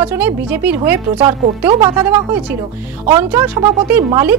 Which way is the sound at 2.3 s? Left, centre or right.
Centre.